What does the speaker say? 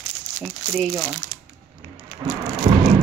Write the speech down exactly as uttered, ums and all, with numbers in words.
Comprei, ó.